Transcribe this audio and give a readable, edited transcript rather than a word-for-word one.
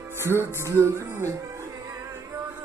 Sözlerimi.